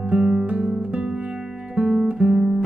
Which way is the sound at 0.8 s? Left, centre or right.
Centre.